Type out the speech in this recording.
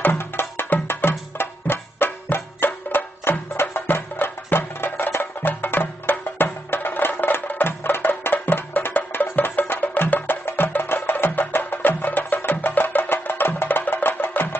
(no speech)